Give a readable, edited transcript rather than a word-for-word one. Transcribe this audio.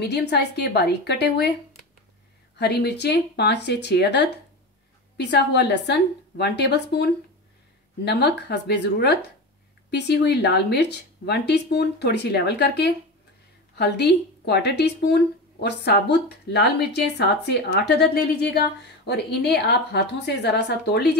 Medium size के बारीक कटे हुए, हरी मिर्चें 5 से 6 अदद, पिसा हुआ लहसुन 1 टेबलस्पून, नमक हस्बे ज़रूरत, पिसी हुई लाल मिर्च 1 टीस्पून थोड़ी सी लेवल करके, हल्दी 1/4 टीस्पून और साबुत लाल मिर्चें 7 से 8 अदद ले लीजिएगा और इन्हें आप हाथों से ज़रा सा तोड़ लीजिए।